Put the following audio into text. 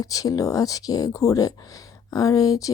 ছিল আজকে ঘুরে। আর এই যে।